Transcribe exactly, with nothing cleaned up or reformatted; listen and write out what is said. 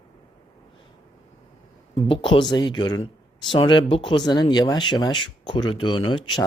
Bu kozayı görün. Sonra bu kozanın yavaş yavaş kuruduğunu,